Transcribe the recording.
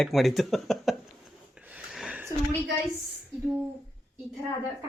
ಮಾಡಿದ್ದು. ಸೊ ನೋಡಿ ಗೈಸ್, ಇದು ಈ ಥರ ಅದ.